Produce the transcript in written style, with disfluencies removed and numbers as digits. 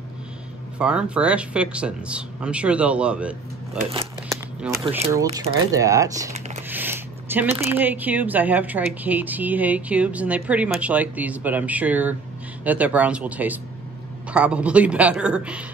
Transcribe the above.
Farm Fresh Fixins. I'm sure they'll love it, but, you know, for sure we'll try that. Timothy hay cubes. I have tried KT hay cubes, and they pretty much like these, but I'm sure that the browns will taste probably better.